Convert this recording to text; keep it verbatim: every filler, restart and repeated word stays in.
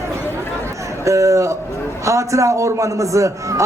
Ee, hatıra ormanımızı.